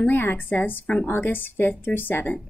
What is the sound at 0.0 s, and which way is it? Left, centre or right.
A woman's voice, left.